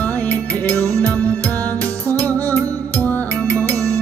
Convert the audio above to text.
Theo năm tháng thoáng qua mau.